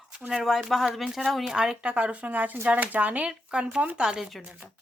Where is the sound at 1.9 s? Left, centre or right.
Right.